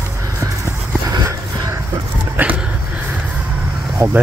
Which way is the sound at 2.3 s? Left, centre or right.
Right.